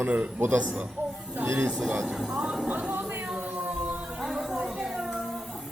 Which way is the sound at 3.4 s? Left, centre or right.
Right.